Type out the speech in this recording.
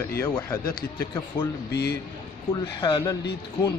وحدات للتكفل بكل حالة اللي تكون.